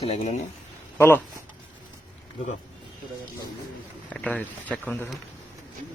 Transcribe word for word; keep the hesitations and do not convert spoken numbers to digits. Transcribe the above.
এগুলো নিয়ে। বলো, একটা চেক করুন তো স্যার।